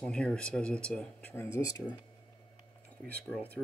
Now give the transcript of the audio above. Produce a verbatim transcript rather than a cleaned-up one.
One here says it's a transistor. If we scroll through.